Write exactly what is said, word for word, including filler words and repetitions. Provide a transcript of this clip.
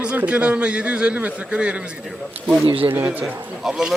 Kenarına yedi yüz elli metrekare yerimiz gidiyor. yedi yüz elli metre. Ablalar.